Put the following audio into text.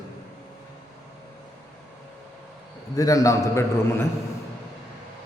ഇത് രണ്ടാമത്തെ ബെഡ്റൂമാണ്.